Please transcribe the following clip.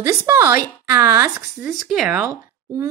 This boy asks this girl.